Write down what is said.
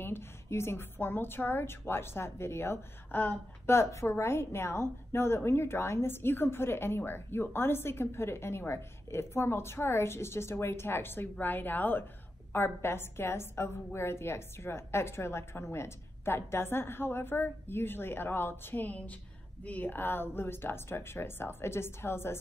Using formal charge, watch that video. But for right now, know that when you're drawing this, you can put it anywhere. You honestly can put it anywhere. Formal charge is just a way to actually write out our best guess of where the extra electron went. That doesn't, however, usually at all change the Lewis dot structure itself. It just tells us